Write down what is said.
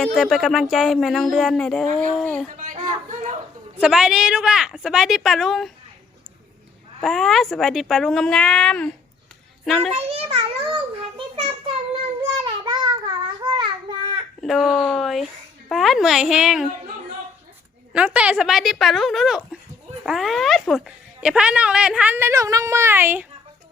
เตยไปกำลังใจให้แม่น้องเดือนหน่อยเด้อ สบายดีลูกละสบายดีป่ะลุง ป้าสบายดีป่ะลุงงามๆน้องเดือน ไปที่ป่าลุงหาติดตามทางน้องเดือนแหละดอกขอมาข้างหลังนะ โดยป้าดเมื่อยแห้ง น้องแต่สบายดีป่ะลุงดูลูก ป้าดฝุ่นอย่าพาน้องแล่นหันนะลูกน้องเมื่อย